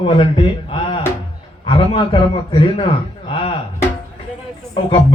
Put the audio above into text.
కావాలంటే అరమ కరమ తెలియన ఒక.